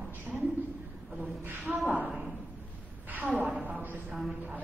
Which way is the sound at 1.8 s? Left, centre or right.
Right.